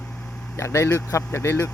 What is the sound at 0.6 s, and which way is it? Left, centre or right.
Speech, left.